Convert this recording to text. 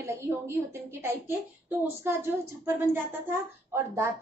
लगी होंगी वो तिनके टाइप के, तो उसका जो छप्पर बन जाता था। और।